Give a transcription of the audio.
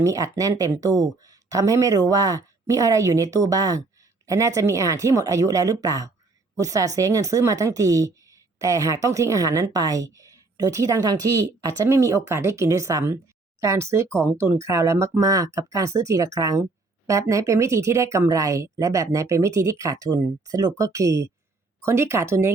มีอัดแน่นเต็มตู้ทำให้ไม่รู้ว่ามีอะไรอยู่ในตู้บ้าง และน่าจะมีอาหารที่หมดอายุแล้วหรือเปล่า อุตส่าห์เสียเงินซื้อมาทั้งที แต่หากต้องทิ้งอาหารนั้นไป โดยที่ทั้งที่อาจจะไม่มีโอกาสได้กินด้วยซ้ำการซื้อของตุนคราวละมากๆ กับการซื้อทีละครั้ง แบบไหนเป็นวิธีที่ได้กำไร และแบบไหนเป็นวิธีที่ขาดทุน สรุปก็คือ คนที่ขาดทุนได้